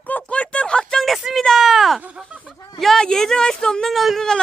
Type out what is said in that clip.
꼴등 확정됐습니다. 야, 예정할 수 없는 결과가.